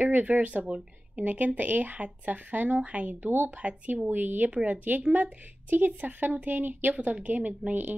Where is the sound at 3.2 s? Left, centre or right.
Right.